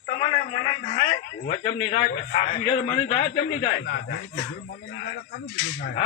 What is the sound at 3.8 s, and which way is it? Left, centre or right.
Speech, left.